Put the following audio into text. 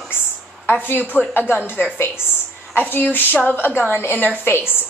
After you put a gun to their face. After you shove a gun in their face.